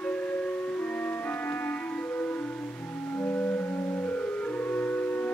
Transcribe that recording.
(no speech)